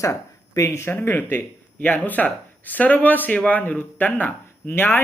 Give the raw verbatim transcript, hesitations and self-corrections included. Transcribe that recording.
Pension मिळते. यानुसार सर्व सेवानिवृत्तांना न्याय.